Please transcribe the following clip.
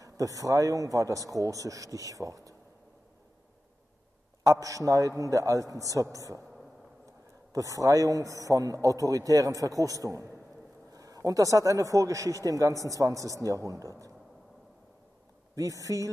Befreiung war das große Stichwort. Abschneiden der alten Zöpfe, Befreiung von autoritären Verkrustungen. Und das hat eine Vorgeschichte im ganzen 20. Jahrhundert. Wie viel